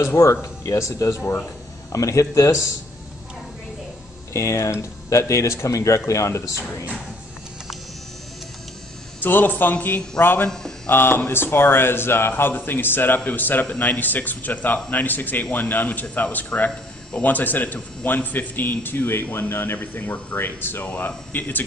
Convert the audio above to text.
Does work. Yes, it does work. I'm going to hit this, and that data is coming directly onto the screen. It's a little funky, Robin, as far as how the thing is set up. It was set up at 96, which I thought 96.81 none, which I thought was correct. But once I set it to 115.281 none, everything worked great. So it's a